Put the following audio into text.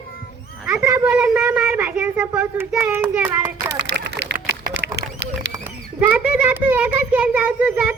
अतरा बोलन म मार भाषण संपवचू। जय हिंद, जय महाराष्ट्र। जातू जातू एकच केन जाऊचू, जातू।